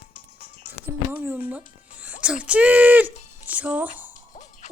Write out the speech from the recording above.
Çekil lan yolundan. Çekil. Çok.